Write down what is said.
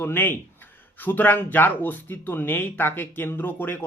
নেই। সুতরাং যার অস্তিত্ব নেই তাকে কেন্দ্র করে।